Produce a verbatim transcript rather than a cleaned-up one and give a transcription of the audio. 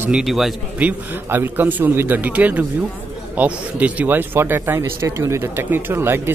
New device brief. I will come soon with the detailed review of this device. For that time, stay tuned with the Technitor. Like this.